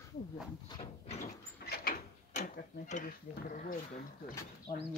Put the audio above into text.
Идем. Так как мы перешли в другой дом, то он мне.